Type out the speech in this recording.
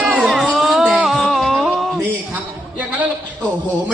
เหลืองข้างล่างแดงครับ นี่ครับ อย่างนั้นแล้ว โอ้โห